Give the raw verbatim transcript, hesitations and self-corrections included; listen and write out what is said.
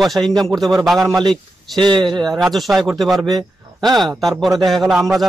পয়সা ইনকাম করতে পারবে, বাগান মালিক সে রাজস্ব আয় করতে পারবে। হ্যাঁ, তারপরে দেখা গেল আমরা যারা।